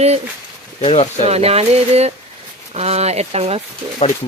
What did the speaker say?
7 വർഷമായി. ഞാനൊരു 8ാം ക്ലാസ്.